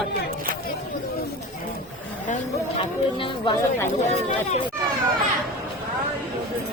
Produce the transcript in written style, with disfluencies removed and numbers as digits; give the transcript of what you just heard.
ঠাকুরের নামে।